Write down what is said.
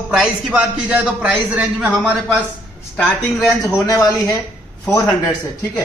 Price की बात की जाए तो प्राइस रेंज में हमारे पास स्टार्टिंग रेंज होने वाली है 400 से, ठीक है।